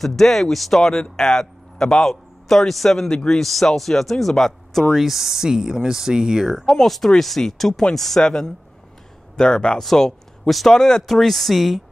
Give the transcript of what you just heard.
Today we started at about 37 degrees Celsius. I think it's about 3C. Let me see here. Almost 3C, 2.7 thereabouts. So we started at 3C.